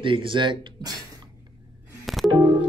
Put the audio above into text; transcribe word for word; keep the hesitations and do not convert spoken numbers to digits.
The exact.